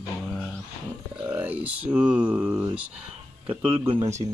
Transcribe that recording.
Ay, sus. Katulgon man si.